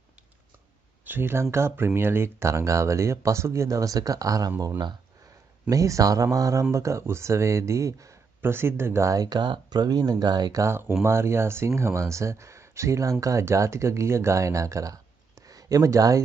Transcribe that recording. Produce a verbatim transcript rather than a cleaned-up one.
ශ්‍රී Lanka premier league තරඟාවලිය පසුගිය දවසක ආරම්භ වුණා. මෙහි සමාරම්භක උත්සවයේදී ප්‍රසිද්ධ ගායිකා ප්‍රවීණ ගායිකා උමාරියා සිංහවංශ ශ්‍රී ලංකා ජාතික ගීය ගායනා කරා. එම.